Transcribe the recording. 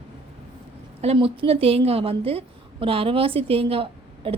அதில் முத்தின தேங்காய் வந்து ஒரு அரைவாசி தேங்காய்.